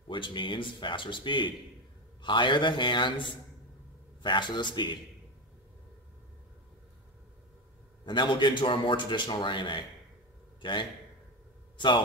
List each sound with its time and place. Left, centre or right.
0.1 s speech: left
4.2 s a man's voice: left
8.0 s a man's voice: left
11.7 s a sound: left